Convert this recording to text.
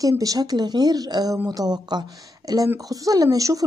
بشكل غير متوقع، خصوصا لما يشوف.